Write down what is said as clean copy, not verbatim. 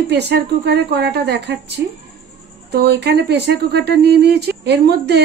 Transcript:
Pressure কুকারে করাটা দেখাচ্ছি। তো এখানে প্রেসার কুকারটা নিয়ে নিয়েছি। এর মধ্যে